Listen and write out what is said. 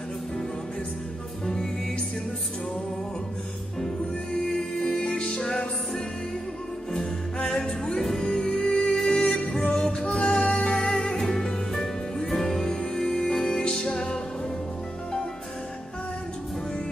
And a promise of peace in the storm. We shall sing and we proclaim. We shall hope and we.